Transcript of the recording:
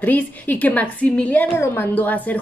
Y que Maximiliano lo mandó a hacer.